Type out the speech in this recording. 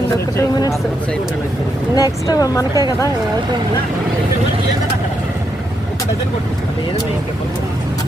ఒక 2 minutes. Next మనకే కదా అయిపోయింది.